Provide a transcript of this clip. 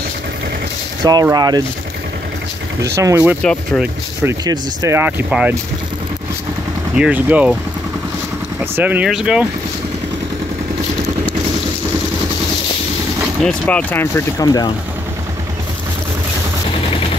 It's all rotted. There's something we whipped up for the kids to stay occupied years ago. About 7 years ago. And it's about time for it to come down.